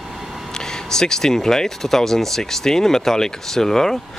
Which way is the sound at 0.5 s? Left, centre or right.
Centre.